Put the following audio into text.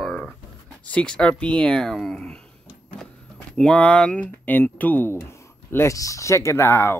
6 RPM. 1 and 2. Let's check it out.